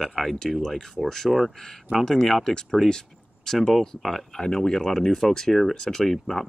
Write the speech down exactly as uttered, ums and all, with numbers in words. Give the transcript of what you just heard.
That I do like for sure. Mounting the optics pretty simple. Uh, I know we got a lot of new folks here. Essentially, mount